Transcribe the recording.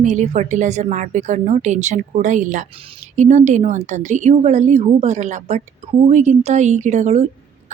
ಮೇಲೆ fertiliser ಮಾಡಬೇಕನ್ನೋ tension ಕೂಡ ಇಲ್ಲ. ಇನ್ನೊಂದೇನು ಅಂತಂದರೆ ಇವುಗಳಲ್ಲಿ ಹೂ ಬರಲ್ಲ, ಬಟ್ ಹೂವಿಗಿಂತ ಈ ಗಿಡಗಳು.